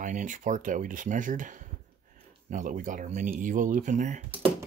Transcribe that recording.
9-inch part that we just measured. Now that we got our mini Evoloop in there.